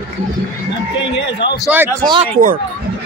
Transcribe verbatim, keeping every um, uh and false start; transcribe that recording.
The thing is, also It's like clockwork. Thing.